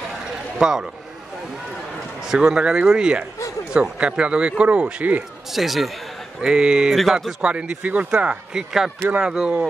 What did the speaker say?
Paolo, seconda categoria, insomma, campionato che conosci, via. Sì, sì. E tante squadre in difficoltà, che campionato